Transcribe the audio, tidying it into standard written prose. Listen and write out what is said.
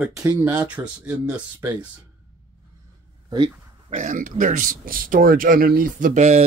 A king mattress in this space, right? And there's storage underneath the bed.